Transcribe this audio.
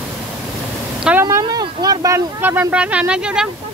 Kalau mama korban perasaan aja udah.